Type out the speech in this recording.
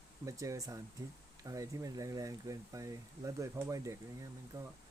มาเจอสารพิษอะไรที่มันแรงๆเกินไป แล้วโดยเฉพาะวัยเด็กอะไรเงี้ยมันก็